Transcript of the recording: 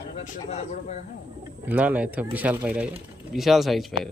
না না, এ তো বিশাল পায়রা, বিশাল সাইজ পায়রা।